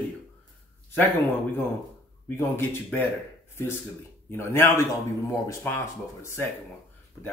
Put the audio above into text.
Second one, we gonna get you better fiscally. You know, now we're gonna be more responsible for the second one. But that.